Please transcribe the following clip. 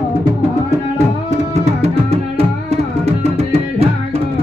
Kannada Kannada.